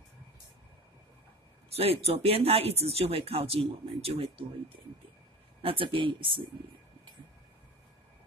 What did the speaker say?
所以左边它一直就会靠近我们，就会多一点点。那这边也是一样。